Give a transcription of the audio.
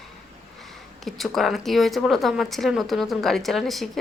কিচ্ছু করার। কী হয়েছে বলো তো, আমার ছেলে নতুন নতুন গাড়ি চালানো শিখে।